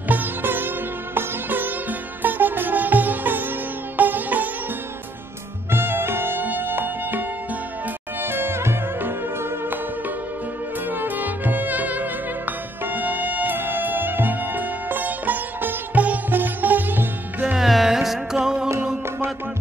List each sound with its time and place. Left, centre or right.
0.1 s sitar: right
5.7 s music: right
17.6 s music: centre